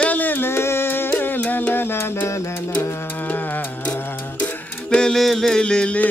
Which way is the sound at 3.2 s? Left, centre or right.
Left.